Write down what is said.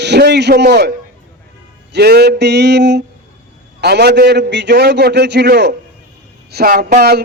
সেই সময় যে দিন আমাদের বিজয় ঘটেছিল, শাহবাজ।